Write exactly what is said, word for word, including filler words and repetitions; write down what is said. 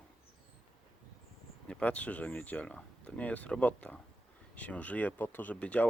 Nie patrzy, że niedziela. To nie jest robota. Się żyje po to, żeby działać.